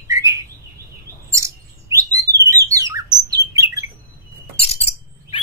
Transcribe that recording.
(no speech)